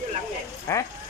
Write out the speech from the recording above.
ฮะ